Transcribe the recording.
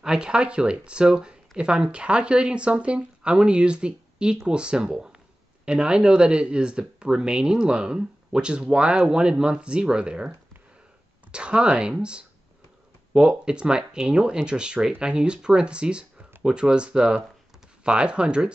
I calculate. So if I'm calculating something, I'm going to use the equal symbol. And I know that it is the remaining loan, which is why I wanted month 0 there, times, well, it's my annual interest rate. I can use parentheses, which was the 500.